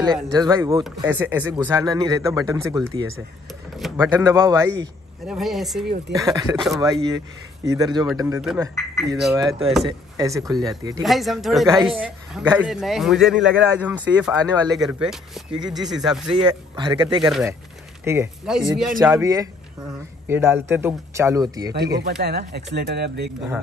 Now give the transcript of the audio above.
जस भाई वो ऐसे ऐसे घुसाना नहीं रहता, बटन से खुलती है ऐसे। बटन दबाओ भाई। अरे भाई ऐसे भी होती है। अरे तो भाई ये इधर जो बटन रहते ना, ये दबाया तो ऐसे ऐसे खुल जाती है, ठीक है। गाइस, हम थोड़े तो गाइस मुझे नहीं लग रहा आज हम सेफ आने वाले घर पे, क्योंकि जिस हिसाब से ये हरकतें कर रहा है, ठीक है। ये चाबी है, ये डालते तो चालू होती है, ठीक है। पता है ना, एक्सेलेरेटर या ब्रेक। हाँ।